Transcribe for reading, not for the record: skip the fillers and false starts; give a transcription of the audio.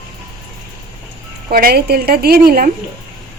কড়াইয়ে তেলটা দিয়ে নিলাম।